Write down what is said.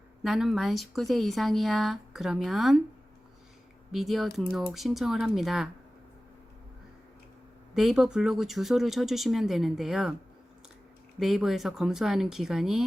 나는 만 19세 이상이야. 그러면 미디어 등록 신청을 합니다. 네이버 블로그 주소를 쳐주시면 되는데요. 네이버에서 검수하는 기간이